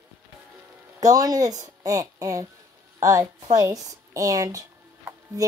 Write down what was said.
Go into this place, and